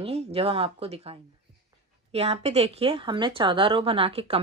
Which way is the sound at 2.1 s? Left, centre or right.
Right.